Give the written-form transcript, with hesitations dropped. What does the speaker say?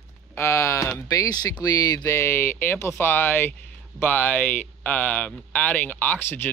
Basically, they amplify by adding oxygen.